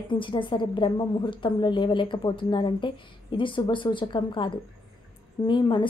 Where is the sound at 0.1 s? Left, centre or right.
Centre.